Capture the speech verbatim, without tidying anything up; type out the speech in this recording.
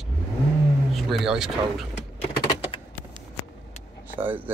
It's really ice cold. So.